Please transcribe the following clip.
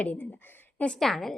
ചെയ്യുന്നുണ്ട്. നെക്സ്റ്റ് ആണ്.